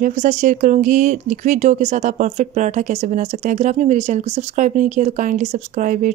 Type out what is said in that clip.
मैं आपके साथ शेयर करूंगी लिक्विड डो के साथ आप परफेक्ट पराठा कैसे बना सकते हैं। अगर आपने मेरे चैनल को सब्सक्राइब नहीं किया तो kindly subscribe it.